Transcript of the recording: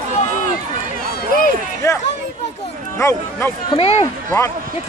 Yeah. No, no. Come here. What?